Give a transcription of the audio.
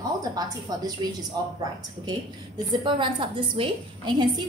All the batik for this range is all bright, okay? The zipper runs up this way, and you can see